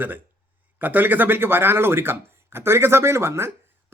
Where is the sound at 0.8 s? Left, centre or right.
Right.